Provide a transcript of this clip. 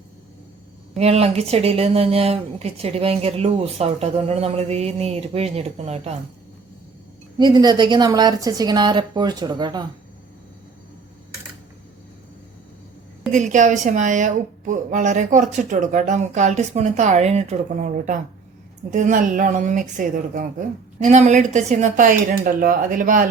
വെള്ളം കിച്ചടിയിൽ എന്ന് പറഞ്ഞാൽ കിച്ചടി ഭയങ്കര ലൂസാവട്ടെ, അതുകൊണ്ടാണ് നമ്മളിത് ഈ നീര് പിഴിഞ്ഞെടുക്കണം കേട്ടോ. ഇനി ഇതിന്റെ അകത്തേക്ക് നമ്മൾ അരച്ച് വെച്ചിരിക്കണ അരപ്പ് ഒഴിച്ചു കൊടുക്കാം കേട്ടോ. ഇതിലേക്ക് ആവശ്യമായ ഉപ്പ് വളരെ കുറച്ചിട്ട് കൊടുക്കാം കേട്ടോ. നമുക്ക് 1/4 ടീസ്പൂണിന് താഴെ ഇട്ട് കൊടുക്കണുള്ളൂ കേട്ടോ. ഇത് നല്ലോണം ഒന്ന് മിക്സ് ചെയ്ത് കൊടുക്കാം നമുക്ക്. ഇനി നമ്മൾ എടുത്ത് വെച്ചിരുന്ന തൈരുണ്ടല്ലോ, അതിൽ ബാലൻസ്.